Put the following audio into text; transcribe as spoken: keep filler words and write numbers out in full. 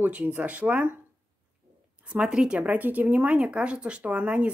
Очень зашла. Смотрите, обратите внимание, кажется, что она не